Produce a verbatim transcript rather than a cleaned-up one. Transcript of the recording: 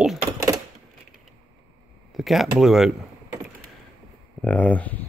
The cap blew out. Uh,